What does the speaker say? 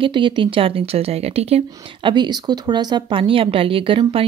तो ये 3-4 दिन चल जाएगा, ठीक है। अभी इसको थोड़ा सा पानी आप डालिए, गर्म पानी।